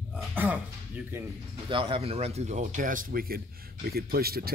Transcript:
You can, without having to run through the whole test, we could push the